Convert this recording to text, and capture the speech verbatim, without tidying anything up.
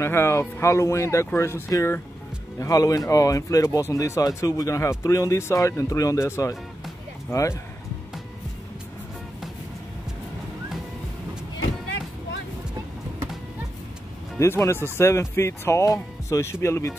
I have Halloween decorations here and Halloween uh, inflatables on this side too. We're gonna have three on this side and three on that side. All right. And the next one. This one is a seven feet tall, so it should be a little bit